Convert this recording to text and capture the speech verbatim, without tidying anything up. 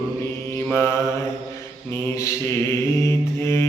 পূর্ণিমায় নিশীথে।